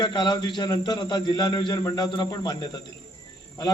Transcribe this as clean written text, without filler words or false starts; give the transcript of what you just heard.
कालावधीच्या नंतर आता जिल्हा नियोजन मंडळातून आपण मान्यता दिली. मला.